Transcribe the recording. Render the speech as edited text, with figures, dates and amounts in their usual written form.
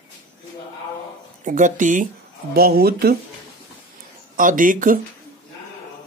गति बहुत अधिक।